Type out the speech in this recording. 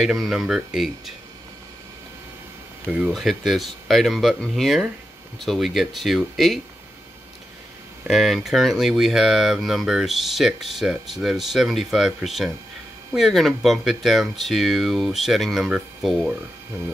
Item number 8. So we will hit this item button here until we get to 8. And currently we have number 6 set, so that is 75%. We are going to bump it down to setting number 4.